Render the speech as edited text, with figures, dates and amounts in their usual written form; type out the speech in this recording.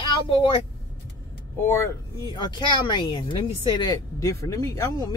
Cowboy or a cowman. Let me say that different. I want me.